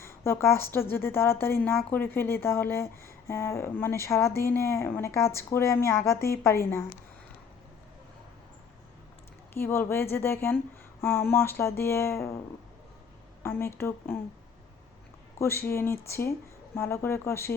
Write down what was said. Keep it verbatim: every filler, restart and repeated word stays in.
তো কাজটা যদি তাড়াতাড়ি না করে ফেলি তাহলে মানে সারাদিনে মানে কাজ করে আমি আগাতেই পারি না, কি বলবো। এই যে দেখেন মশলা দিয়ে আমি একটু কষিয়ে নিচ্ছি, ভালো করে কষিয়ে।